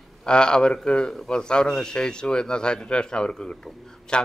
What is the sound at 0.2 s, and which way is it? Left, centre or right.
Speech, centre.